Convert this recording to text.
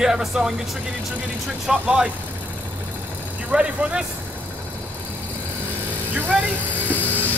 Ever saw in your trickety trickety trick shot life. You ready for this? You ready?